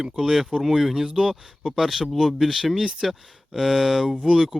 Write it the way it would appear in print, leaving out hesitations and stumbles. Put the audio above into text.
Коли я формую гніздо, по-перше, було більше місця, в вулику.